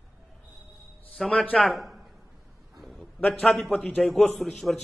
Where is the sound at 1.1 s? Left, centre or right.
Centre.